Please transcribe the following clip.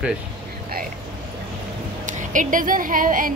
Fresh. It doesn't have any.